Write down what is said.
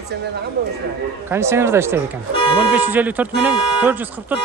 Кондиционер да иштейт экен. 0554 менен 444.